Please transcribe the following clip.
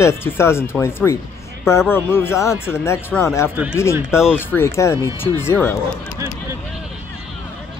5th, 2023. Brattleboro moves on to the next round after beating Bellows Free Academy 2-0.